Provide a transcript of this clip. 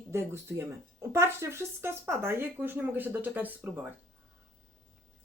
Degustujemy. Patrzcie, wszystko spada. Jejku, już nie mogę się doczekać spróbować.